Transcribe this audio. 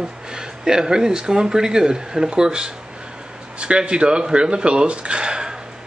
Yeah, everything's going pretty good. And of course, Scratchy Dog right on the pillows.